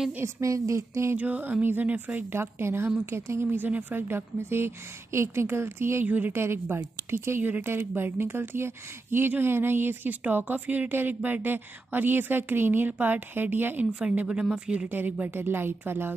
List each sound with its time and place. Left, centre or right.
0.4 s a woman's voice: right
1.1 s a woman's voice: right
3.5 s speech: right
6.0 s a woman's voice: right
6.3 s a woman's voice: right
13.9 s speech: centre
14.9 s speech: right